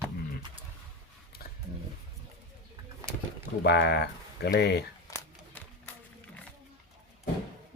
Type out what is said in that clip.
ครูบาก็เลย